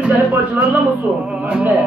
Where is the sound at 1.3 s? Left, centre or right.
Right.